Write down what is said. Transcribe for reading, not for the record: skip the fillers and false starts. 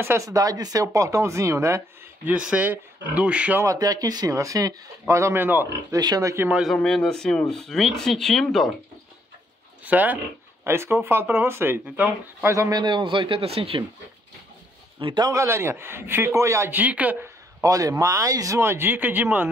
Necessidade de ser o portãozinho, né? De ser do chão até aqui em cima. Assim, mais ou menos, ó. Deixando aqui mais ou menos assim uns 20 centímetros, ó. Certo? É isso que eu falo pra vocês. Então, mais ou menos uns 80 centímetros. Então, galerinha, ficou aí a dica. Olha, mais uma dica de manejo.